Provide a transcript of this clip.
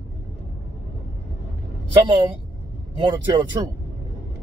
Some of them want to tell the truth.